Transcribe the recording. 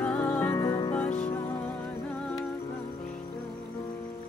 Pasana.